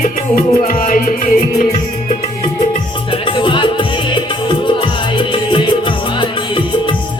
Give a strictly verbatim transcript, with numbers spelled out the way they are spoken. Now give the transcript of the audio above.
तू आई. तत्वाची तू आई Bhavani.